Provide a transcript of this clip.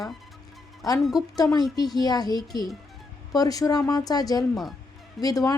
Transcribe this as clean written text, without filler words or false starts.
अनगुप्त माहिती ही आहे की परशुरामाचा जन्म विद्वान.